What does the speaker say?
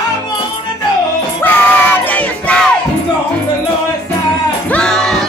I wanna know. Where do you stand? Who's on the Lord's side? Who's